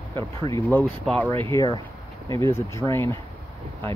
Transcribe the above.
Got a pretty low spot right here. Maybe there's a drain. I